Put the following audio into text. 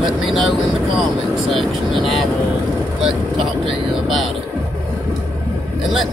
Let me know in the comment section and I will talk to you about it. And let